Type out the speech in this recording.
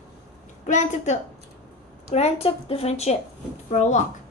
Gran took the friendship for a walk.